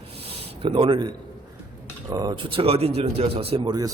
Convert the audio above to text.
그런데 오늘 주체가 어딘지는 제가 자세히 모르겠습니다.